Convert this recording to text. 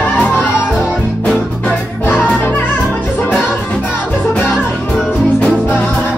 Now I just about lose my.